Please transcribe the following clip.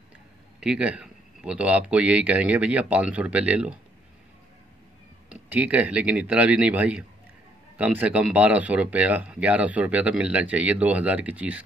ठीक है, वो तो आपको यही कहेंगे भैया 500 रुपये ले लो, ठीक है, लेकिन इतना भी नहीं भाई, कम से कम 1200 रुपया 1100 रुपया तो मिलना चाहिए 2000 की चीज़।